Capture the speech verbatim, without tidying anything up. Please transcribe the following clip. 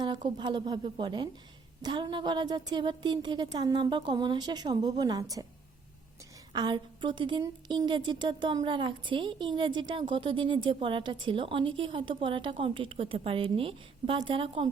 খুব ভালোভাবে পড়েন, ধারণা করা যাচ্ছে এবার তিন থেকে চার নাম্বার কমন আসার সম্ভাবনা আছে। আর প্রতিদিন ইংরেজিটা তো আমরা রাখছি। ইংরেজিটা গত দিনে যে পড়াটা ছিল, অনেকেই হয়তো পড়াটা কমপ্লিট করতে পারেননি বা যারা।